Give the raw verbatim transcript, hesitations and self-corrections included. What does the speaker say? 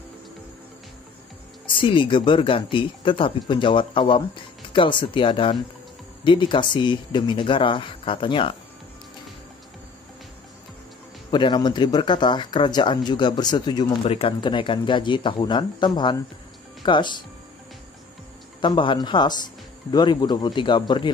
Silih berganti, tetapi penjawat awam kekal setia dan dedikasi demi negara, katanya. Perdana Menteri berkata kerajaan juga bersetuju memberikan kenaikan gaji tahunan tambahan kas tambahan khas dua ribu dua puluh tiga bernilai.